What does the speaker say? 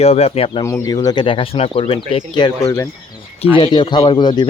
কীভাবে আপনি আপনার মুরগিগুলোকে দেখাশোনা করবেন, টেক কেয়ার করবেন, কী জাতীয় খাবারগুলো দিবেন।